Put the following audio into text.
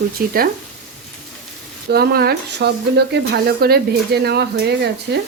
কুচিটা। তো আমার সবগুলোকে ভালো করে ভেজে নেওয়া হয়ে গেছে।